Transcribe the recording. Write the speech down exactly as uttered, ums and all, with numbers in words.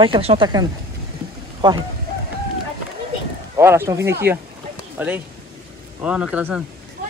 Olha que elas estão atacando. Corre. Ó, elas estão vindo aqui, ó. Olha aí. Ó, no que elas andam.